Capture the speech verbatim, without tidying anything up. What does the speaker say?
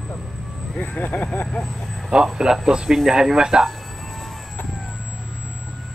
あ、フラットスピンに入りました。